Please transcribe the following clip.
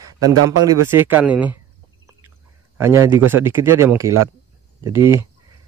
Dan gampang dibersihkan ini. Hanya digosok dikit ya dia mengkilat. Jadi.